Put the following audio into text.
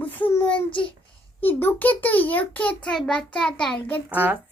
무슨 모양인지 이 로켓도 이렇게 잘 맞춰야 돼, 알겠지? 알았어.